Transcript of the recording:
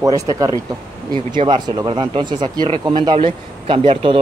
Por este carrito y llevárselo, ¿verdad? Entonces aquí es recomendable cambiar todo.